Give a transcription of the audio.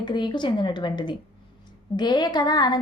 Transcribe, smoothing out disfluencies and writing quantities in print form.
క్రియకు చెందినటువంటిది. గేయ కథ.